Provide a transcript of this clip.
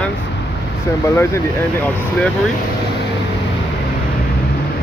Symbolizing the ending of slavery.